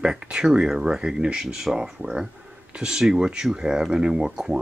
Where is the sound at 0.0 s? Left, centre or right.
Centre.